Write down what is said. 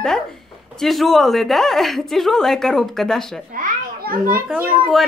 Да? Тяжелый, да? Тяжелая коробка, Даша. Ну-ка, Егор.